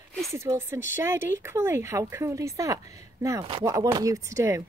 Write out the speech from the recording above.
Mrs. Wilson shared equally. How cool is that? Now, what I want you to do.